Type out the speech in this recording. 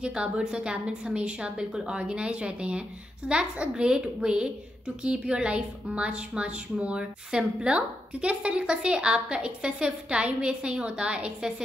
के कबर्ड्स और कैबिनेट्स हमेशा बिल्कुल ऑर्गेनाइज रहते हैं। So that's a great way to keep your life much much more simpler, क्योंकि इस तरीके से आपका excessive time waste नहीं होता, एक्सेसिव।